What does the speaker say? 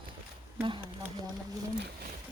เนาะ เราหัวมันอยู่ในนี่